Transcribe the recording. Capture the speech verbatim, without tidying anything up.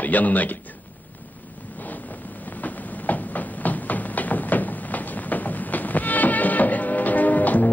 Yanına git.